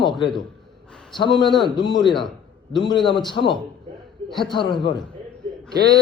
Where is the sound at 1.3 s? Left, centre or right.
Centre.